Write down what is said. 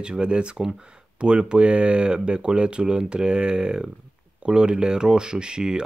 Deci vedeți cum pâlpâie beculețul între culorile roșu și